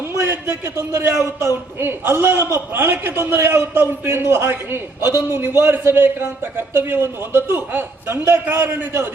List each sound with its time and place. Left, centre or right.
0.1 s a man's voice: right